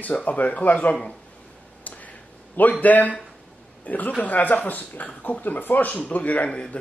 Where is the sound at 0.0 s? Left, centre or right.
Left.